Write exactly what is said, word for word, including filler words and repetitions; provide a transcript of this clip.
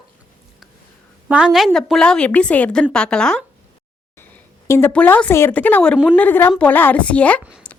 வாங்க, இந்த புலாவ் எப்படி செய்கிறதுன்னு பார்க்கலாம். இந்த புலாவ் செய்கிறதுக்கு நான் ஒரு முந்நூறு கிராம் போல் அரிசியை